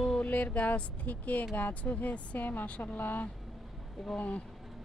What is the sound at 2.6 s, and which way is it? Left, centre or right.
Speech, left.